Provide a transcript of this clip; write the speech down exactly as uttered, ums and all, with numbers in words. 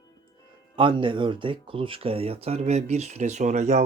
Anne ördek kuluçkaya yatar ve bir süre sonra yavru.